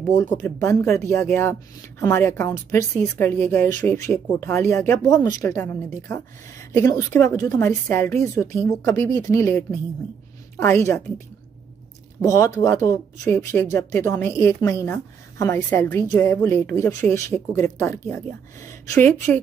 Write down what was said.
बोल को फिर बंद कर दिया गया, हमारे अकाउंट्स फिर सीज़ कर लिए गए, शुएब शेख को उठा लिया गया। बहुत मुश्किल टाइम हमने देखा, लेकिन उसके बावजूद हमारी सैलरीज जो थी वो कभी भी इतनी लेट नहीं हुई, आ ही जाती थी। बहुत हुआ तो शुएब शेख जब थे तो हमें एक महीना हमारी सैलरी जो है वो लेट हुई जब शुएब शेख को गिरफ्तार किया गया। शुएब शेख।